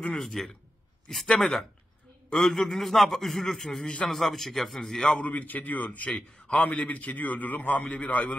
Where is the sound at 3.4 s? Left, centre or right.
Centre.